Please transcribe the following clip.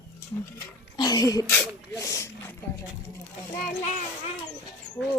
Nanay.